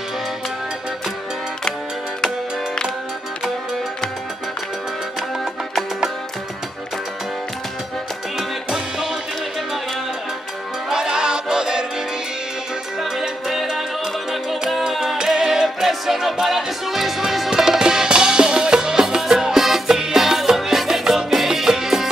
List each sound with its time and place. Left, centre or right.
2.2 s music: left
8.6 s music: centre
10.9 s music: right
13.5 s music: centre
17.5 s music: right